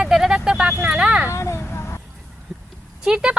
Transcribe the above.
দেখ তোর পাকনা না ছিঁড়তে।